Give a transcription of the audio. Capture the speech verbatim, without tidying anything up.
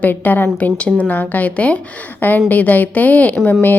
పెట్టారనిపించింది నాకైతే. అండ్ ఇదైతే.